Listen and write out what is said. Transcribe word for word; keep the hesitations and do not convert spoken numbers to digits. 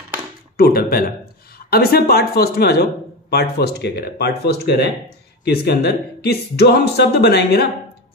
Total पहला। अब इसमें पार्ट फर्स्ट में आ जाओ। पार्ट फर्स्ट क्या कह रहा है? पार्ट फर्स्ट कह रहा है कि इसके अंदर कि जो हम शब्द बनाएंगे ना।